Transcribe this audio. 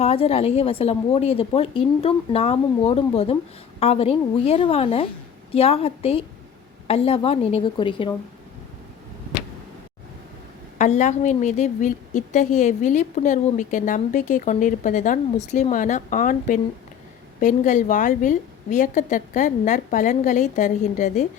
ஹாஜர் அலைஹி வஸல்லம் ஓடியது போல் இன்றும் நாமும் ஓடும்போதும் அவரின் உயர்வான தியாகத்தை அல்லவா நினைவு கூறுகிறோம். அல்லாஹ்வின் மீது இத்தகைய விழிப்புணர்வு மிக்க நம்பிக்கை கொண்டிருப்பதுதான் முஸ்லிமான ஆண் பெண்கள் வாழ்வில் வியக்கத்தக்க நற்பலன்களை தருகின்றது.